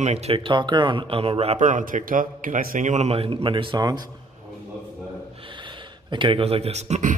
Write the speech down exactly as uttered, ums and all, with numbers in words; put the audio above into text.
I'm a TikToker, on, I'm a rapper on TikTok. Can I sing you one of my, my new songs? I would love that. Okay, it goes like this.